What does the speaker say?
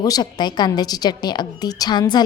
बघू शकताय, कांद्याची चटणी अगदी छान झाली.